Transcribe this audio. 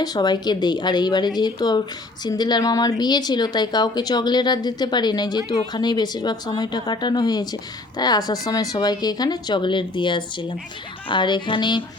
সবাইকে দেই। আর এইবারে যেহেতু সিন্দিলার মামার বিয়ে ছিল, তাই কাউকে চকলেট আর দিতে পারি না, যেহেতু ওখানেই বেশিরভাগ সময়টা কাটানো হয়েছে, তাই আসার সময় সবাইকে এখানে চকলেট দিয়ে আসছিলাম। আর এখানে।